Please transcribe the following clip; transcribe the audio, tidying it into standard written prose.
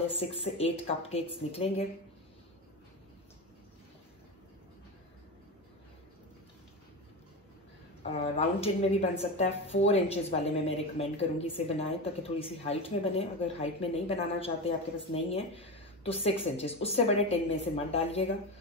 6 से 8 कपकेक्स निकलेंगे। Round tin में भी बन सकता है। 4 इंचेस वाले में मैं रिकमेंड करूंगी इसे बनाएं ताकि थोड़ी सी हाइट में बने। अगर हाइट में नहीं बनाना चाहते, आपके पास नहीं है, तो 6 इंचेस, उससे बड़े टिन में इसे मत डालिएगा।